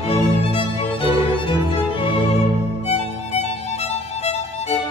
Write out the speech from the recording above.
(no speech)